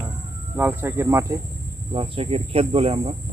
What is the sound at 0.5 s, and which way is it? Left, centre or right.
Speech, centre.